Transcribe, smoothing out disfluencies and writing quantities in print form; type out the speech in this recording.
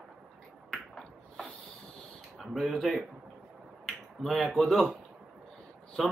हाम्रो यो चाहिँ नयाँ कोदो।